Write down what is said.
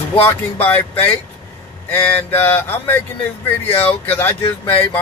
Walking by Faith, and I'm making this video because I just made my